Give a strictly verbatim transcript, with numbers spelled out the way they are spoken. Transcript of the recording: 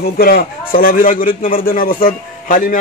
ফুকরা চলাফেরা করিত না পারতেন অবস্থাত হালিমা।